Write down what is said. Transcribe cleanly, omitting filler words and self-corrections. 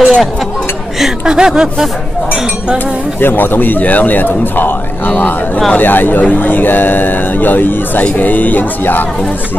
啊！即係我董事長，你係總裁，係嘛？我哋係睿意嘅睿意世紀影視有限公司。